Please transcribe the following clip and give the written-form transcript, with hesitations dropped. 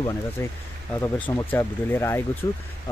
भनेर चाहिँ तपाईँहरू समक्ष भिडियो लिएर आएको छु।